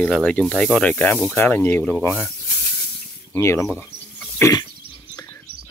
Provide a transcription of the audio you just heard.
Là Lê Trung thấy có rầy cám cũng khá là nhiều rồi bà con ha, cũng nhiều lắm bà con.